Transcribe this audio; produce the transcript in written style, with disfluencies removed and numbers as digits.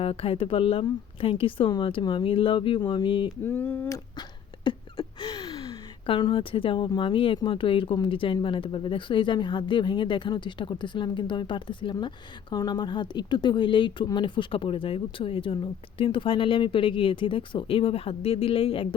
খাইতে পারলাম। Thank you so much মামি, লাভ you মামি। কারণ হচ্ছে যে আমার মামি একমাত্র এইরকম ডিজাইন বানাতে পারবে। দেখছো, এই যে আমি হাত দিয়ে ভেঙে দেখানোর চেষ্টা করতেছিলাম, কিন্তু আমি পারতেছিলাম না, কারণ আমার হাত একটুতে হইলেই মানে ফুসকা পড়ে যায়, বুঝছো, এই জন্য। কিন্তু ফাইনালি আমি পেরে গিয়েছি। দেখছো, এইভাবে হাত দিয়ে দিলেই একদম।